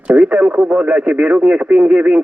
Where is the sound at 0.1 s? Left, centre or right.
Right.